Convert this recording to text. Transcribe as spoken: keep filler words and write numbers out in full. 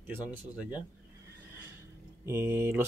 que son esos de allá. Y los